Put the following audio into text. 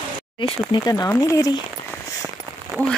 बारिश रुकने का नाम नहीं ले रही।